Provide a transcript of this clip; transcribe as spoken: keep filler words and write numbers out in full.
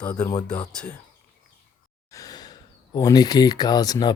তাদের মধ্যে আছে। অনেকেই কাজ না।